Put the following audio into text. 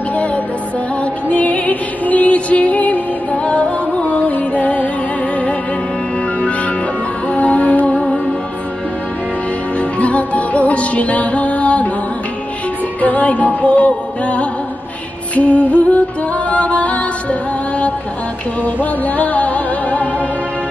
けた先に滲んだ思い出。あなたを知らない世界の方がずっとマシだったと笑う。